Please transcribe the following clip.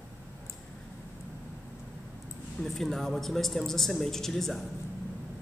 No final aqui nós temos a semente utilizada.